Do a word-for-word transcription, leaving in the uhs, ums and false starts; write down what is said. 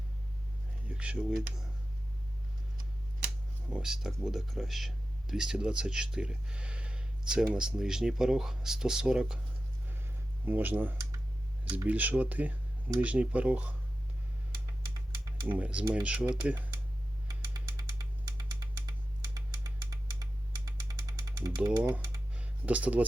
Якщо видно. Ось так буде краще. двісті двадцять чотири. Це у нас нижній порог сто сорок. Можна збільшувати нижній порог, зменшувати до, до ста двадцяти.